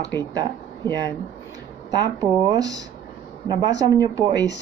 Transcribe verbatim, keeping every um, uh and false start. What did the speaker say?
Makita. Yan. Tapos, nabasa niyo po ay.